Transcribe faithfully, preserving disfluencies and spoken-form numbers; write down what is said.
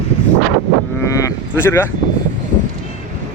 చూసిరుగా.